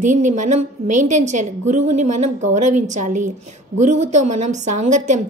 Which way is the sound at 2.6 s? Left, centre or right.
Right.